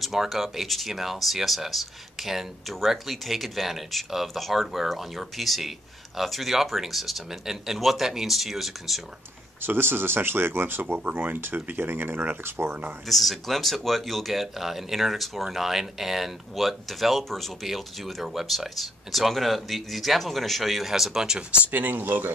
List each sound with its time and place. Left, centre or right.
0.0 s speech: centre
9.6 s speech: right
13.0 s speech: centre
21.6 s speech: right